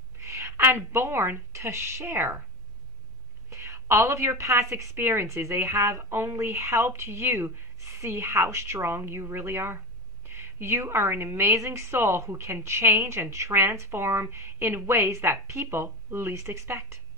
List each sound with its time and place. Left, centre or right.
0.2 s a sound: right
0.6 s a woman's voice: right
3.4 s a woman's voice: right